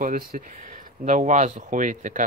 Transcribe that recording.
Koristi da u vazduhu vidite.